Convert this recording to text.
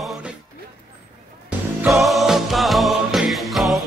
Kopaonik.